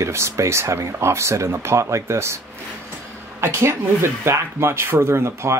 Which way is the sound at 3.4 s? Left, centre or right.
Right.